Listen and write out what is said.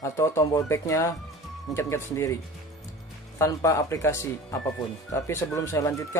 Atau tombol backnya mencet-mencet sendiri tanpa aplikasi apapun. Tapi sebelum saya lanjutkan,